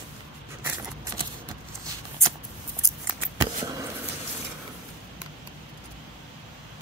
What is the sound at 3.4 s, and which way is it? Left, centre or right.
Scissors, centre.